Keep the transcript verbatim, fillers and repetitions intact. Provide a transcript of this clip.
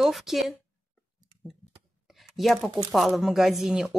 Я покупала в магазине.